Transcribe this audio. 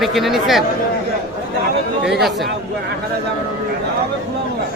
কিনে নিছেন? ঠিক আছে।